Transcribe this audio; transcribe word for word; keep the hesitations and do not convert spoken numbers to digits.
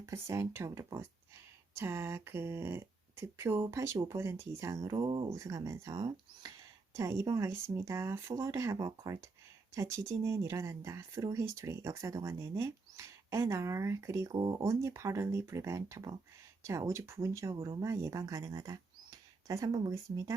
Percent of the vote. 자, 그 득표 팔십오 퍼센트 이상으로 우승하면서. 자, 이 번 가겠습니다. Flood have occurred. 자, 지진은 일어난다. Through history. 역사 동안 내내. And are 그리고 only partly preventable. 자, 오직 부분적으로만 예방 가능하다. 자, 삼 번 보겠습니다.